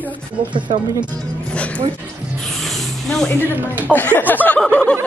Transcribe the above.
For filming. No, into the mic. Oh.